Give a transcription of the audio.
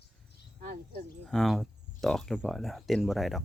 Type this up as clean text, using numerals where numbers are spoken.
อ้าว อยู่เทิงนี่ อ้าว ตอกเรียบร้อยแล้ว เต้นบ่ได้ดอก